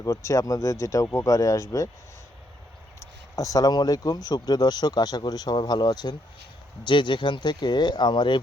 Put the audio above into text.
করছি আপনাদের যেটা উপকারে আসবে। আসসালামু আলাইকুম সুপ্রিয় দর্শক, আশা করি সবাই ভালো আছেন। যে যেখান থেকে আমার এই